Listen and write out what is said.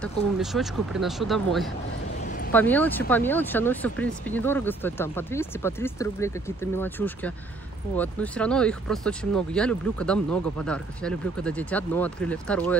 Такому мешочку приношу домой. По мелочи, по мелочи, оно все, в принципе, недорого стоит. Там по 200, по 300 рублей какие-то мелочушки. Вот. Но все равно их просто очень много. Я люблю, когда много подарков. Я люблю, когда дети одно открыли, второе.